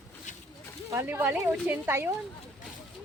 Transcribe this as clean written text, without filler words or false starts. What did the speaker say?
Wali-wali, 80 yun.